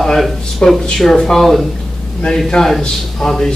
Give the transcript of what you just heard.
I've spoke to Sheriff Holland many times on these.